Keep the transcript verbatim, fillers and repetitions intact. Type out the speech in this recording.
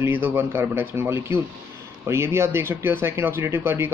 Release of one carbon dioxide molecule. और ये भी आप देख सकते हो, सेकंड ऑक्सीडेटिव।